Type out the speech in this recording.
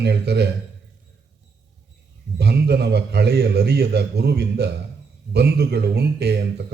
ಹೇಳ್ತಾರೆ, ಬಂಧನವ ಕಳೆಯಲರಿಯದ ಗುರುವಿಂದ ಬಂಧುಗಳು ಉಂಟೆ ಅಂತ.